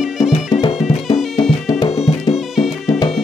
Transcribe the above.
(no speech)